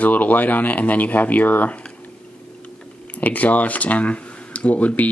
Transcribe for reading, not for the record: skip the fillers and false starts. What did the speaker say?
A little light on it, and then you have your exhaust and what would be